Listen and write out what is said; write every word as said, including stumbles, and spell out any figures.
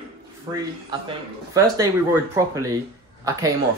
Three, I think. First day we rode properly, I came off.